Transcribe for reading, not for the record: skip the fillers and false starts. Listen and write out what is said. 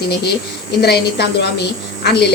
हे इंद्रायणी तांदूळ आम्ही आणलेले.